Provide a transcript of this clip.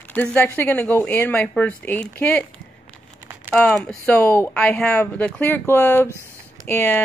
This is actually going to go in my first aid kit. So I have the clear gloves and